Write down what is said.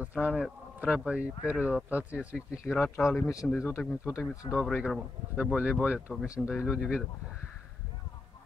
Strane, treba i period adaptacije svih tih igrača, ali mislim da iz utakmice u utakmicu dobro igramo, sve bolje i bolje, to mislim da i ljudi vide.